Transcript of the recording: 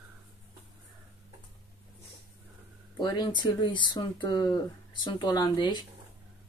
Părinții lui sunt olandezi.